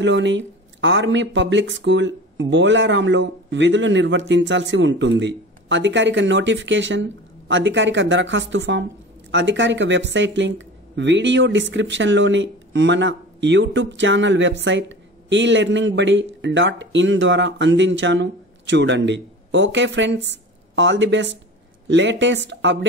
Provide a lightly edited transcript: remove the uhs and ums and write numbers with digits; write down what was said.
లోని army public school బోలారాంలో విధులు నిర్వర్తించాల్సి ఉంటుంది. అధికారిక నోటిఫికేషన్, అధికారిక దరఖాస్తు ఫామ్, అధికారిక website link video డిస్క్రిప్షన్లోని మన YouTube channel website elearningbadi.in ద్వారా అందించాను, చూడండి. Okay friends, all the best. Latest update.